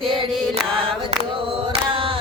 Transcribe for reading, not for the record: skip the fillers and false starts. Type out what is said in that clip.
તેડી લાવજો.